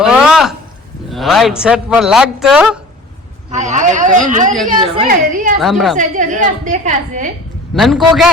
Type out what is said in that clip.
White shirt પર લાગતો. રામ રામ. રિયાસ દેખાશે. નનકો ક્યાં?